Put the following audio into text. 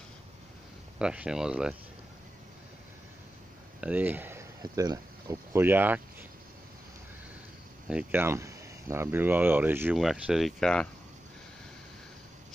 Strašně moc let. Tady je ten obchodák. Říkám, na bývalého režimu, jak se říká.